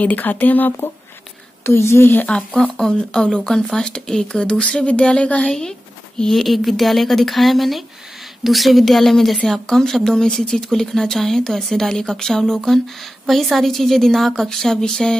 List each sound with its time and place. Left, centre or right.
0.0 s speech: left
1.6 s speech: left
2.3 s speech: left
3.1 s speech: centre